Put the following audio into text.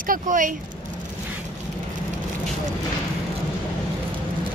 Какой?